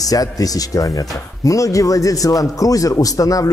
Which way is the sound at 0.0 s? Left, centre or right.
Left.